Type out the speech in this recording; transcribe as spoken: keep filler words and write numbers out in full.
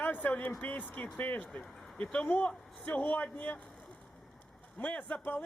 Олімпійський тиждень. І тому сьогодні ми запалили.